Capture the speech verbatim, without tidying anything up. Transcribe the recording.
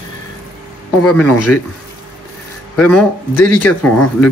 On va mélanger vraiment délicatement, hein. Le